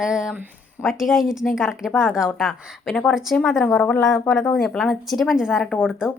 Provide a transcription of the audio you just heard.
വറ്റി കഴിഞ്ഞിട്ടുണ്ടെങ്കിൽ കറക്റ്റ് പാകമാവും കേട്ടോ. പിന്നെ കുറച്ച് മധുരം കുറവുള്ള പോലെ തോന്നിയപ്പോഴാണ് ഇച്ചിരി പഞ്ചസാര ഇട്ട് കൊടുത്തു.